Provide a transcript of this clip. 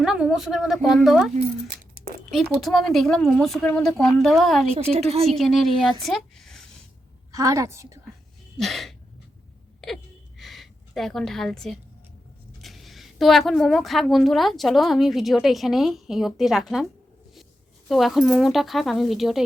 না মোমো স্যুপের মধ্যে কর্ন দেওয়া। এই প্রথম আমি দেখলাম মোমো স্যুপের মধ্যে কর্ন দেওয়া আর একটু একটু চিকেনের এ আছে, হাড় আছে। তো এখন ঢালছে। তো এখন মোমো খাক বন্ধুরা, চলো আমি ভিডিওটা এখানেই এই অবধি রাখলাম। তো এখন মোমোটা খাক, আমি ভিডিওটা।